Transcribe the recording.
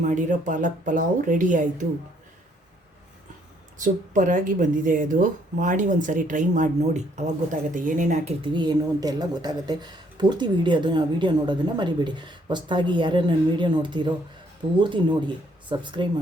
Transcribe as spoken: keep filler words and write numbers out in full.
ಮಾಡಿರೋ ಪಾಲಕ್ ಪಲಾವ್ ರೆಡಿ ಆಯಿತು. ಸೂಪರಾಗಿ ಬಂದಿದೆ ಅದು. ಮಾಡಿ ಒಂದು ಸರಿ ಟ್ರೈ ಮಾಡಿ ನೋಡಿ, ಅವಾಗ ಗೊತ್ತಾಗುತ್ತೆ ಏನೇನು ಹಾಕಿರ್ತೀವಿ ಏನು ಅಂತ ಎಲ್ಲ ಗೊತ್ತಾಗುತ್ತೆ. ಪೂರ್ತಿ ವೀಡಿಯೋದು ವೀಡಿಯೋ ನೋಡೋದನ್ನು ಮರಿಬೇಡಿ. ಹೊಸ್ದಾಗಿ ಯಾರ್ಯಾರು ನನ್ನ ವೀಡಿಯೋ ನೋಡ್ತೀರೋ ಪೂರ್ತಿ ನೋಡಿ, ಸಬ್ಸ್ಕ್ರೈಬ್.